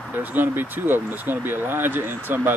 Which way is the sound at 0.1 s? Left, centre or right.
Right.